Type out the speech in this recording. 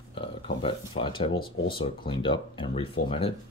Combat and fire tables also cleaned up and reformatted.